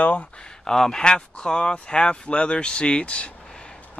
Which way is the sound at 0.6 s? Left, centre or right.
Centre.